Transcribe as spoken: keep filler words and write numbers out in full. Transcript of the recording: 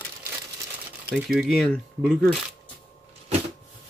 Thank you again, Blucher.